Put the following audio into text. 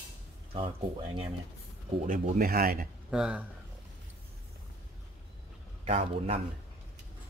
Rồi cụ anh em nhé. Cụ đây 42 này. Cao 45 này.